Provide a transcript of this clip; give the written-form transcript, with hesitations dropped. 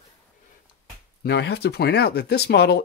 Now I have to point out that this model